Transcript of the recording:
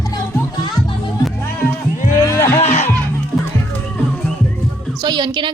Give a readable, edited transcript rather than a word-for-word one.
So yun.